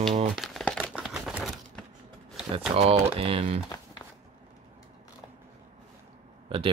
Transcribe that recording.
That's all in a